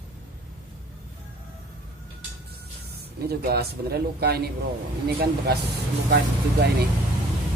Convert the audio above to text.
Ini juga sebenarnya luka ini bro. Ini kan bekas luka juga ini.